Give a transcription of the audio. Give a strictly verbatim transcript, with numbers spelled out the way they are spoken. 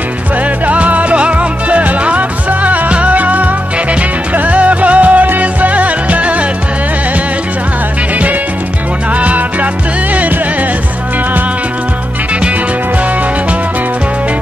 ጸዳሏም ተላብሳ ከሆድ ዘለቀች ሆና እንዳትረሳ።